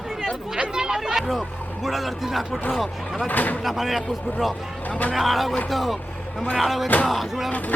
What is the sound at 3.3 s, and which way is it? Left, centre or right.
Speech, left.